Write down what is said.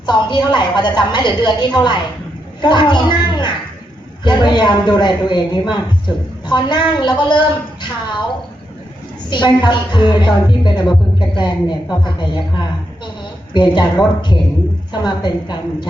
ซองที่เท่าไหร่พอจะจำไหมหรือเดือนที่เท่าไหร่ ก็ จากที่นั่งอ่ะ จะพยายามดูแลตัวเองให้มากที่สุด พอนั่งแล้วก็เริ่มเท้าสี่ ไม่ครับ สี่ คือตอนที่เป็นอัมพฤกษ์แรกๆเนี่ยก็ไปกายภาพ อือฮึ เปลี่ยนจากรถเข็นเข้ามาเป็นการ